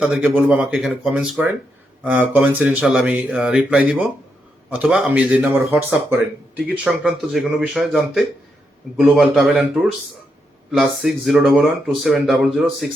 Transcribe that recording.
তাদেরকে বলবো আমাকে এখানে কমেন্টস করেন, কমেন্টসের ইনশাল্লাহ আমি রিপ্লাই দিব, অথবা আমি যে নাম্বার হোয়াটসঅ্যাপ করেন। টিকিট সংক্রান্ত যে কোনো বিষয়ে জানতে Global Travel and Tours, +60 1127006।